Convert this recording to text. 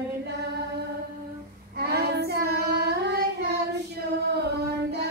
Love, as I have shown.